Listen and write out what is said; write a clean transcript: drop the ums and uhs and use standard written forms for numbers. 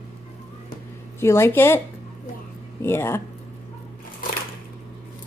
Do you like it? Yeah. Yeah.